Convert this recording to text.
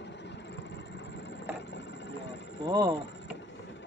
ಯಪ್ಪಾ.